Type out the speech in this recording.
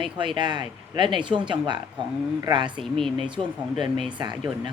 ไม่ค่อยได้ และในช่วงจังหวะของราศีมีนในช่วงของเดือนเมษายนนะ